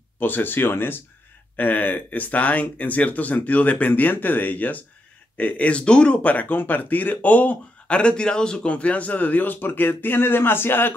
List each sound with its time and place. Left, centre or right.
0.2 s speech: left
8.0 s speech: centre; by 10.9 s left